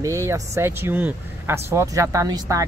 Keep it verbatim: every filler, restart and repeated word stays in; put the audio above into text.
seis sete um. As fotos já tá no Instagram.